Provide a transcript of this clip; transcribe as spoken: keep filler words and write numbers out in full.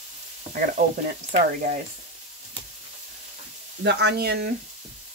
I gotta open it. Sorry, guys. The onion.